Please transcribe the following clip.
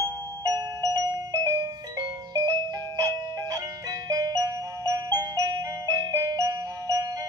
(no speech)